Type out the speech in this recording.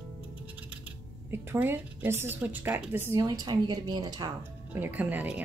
Victoria, this is what you got. This is the only time you get to be in a towel when you're coming out of